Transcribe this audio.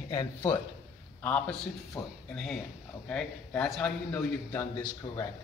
And foot, opposite foot and hand, okay? That's how you know you've done this correctly.